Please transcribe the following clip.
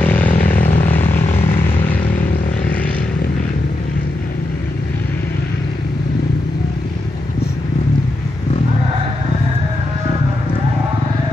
(no speech)